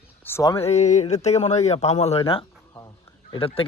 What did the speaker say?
Soybean এটার থেকে মনে হয় পামাল হয় না? এটার থেকে।